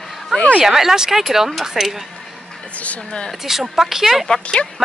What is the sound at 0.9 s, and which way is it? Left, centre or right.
Speech, centre.